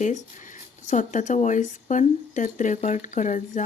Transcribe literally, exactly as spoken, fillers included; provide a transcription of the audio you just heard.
स्वतःचा व्हॉइस पण त्यात रेकॉर्ड करत जा.